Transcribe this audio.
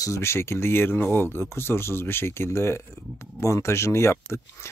Bir şekilde yerine oldu. Kusursuz bir şekilde montajını yaptık.